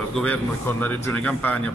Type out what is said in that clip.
Governo e con la Regione Campania.